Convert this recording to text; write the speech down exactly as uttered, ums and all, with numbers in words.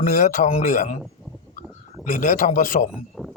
เนื้อทองเหลือง หรือเนื้อทองผสม